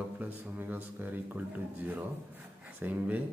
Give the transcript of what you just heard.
Plus omega square equal to 0. Same way.